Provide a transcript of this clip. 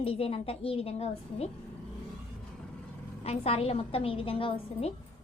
Design అంతా ఈ విధంగా వస్తుంది. అండ్ సారీలో మొత్తం ఈ విధంగా వస్తుంది.